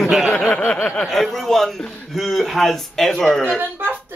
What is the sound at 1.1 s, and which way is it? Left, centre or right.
Speech, centre.